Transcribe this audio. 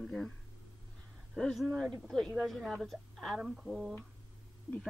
Okay. So there's another duplicate you guys can have. It's Adam Cole.